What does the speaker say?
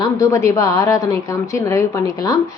தூபதீப ஆராதனை காமிச்சு நிறைவு பண்ணிக்கலாம்.